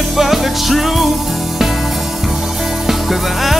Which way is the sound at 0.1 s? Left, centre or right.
Centre.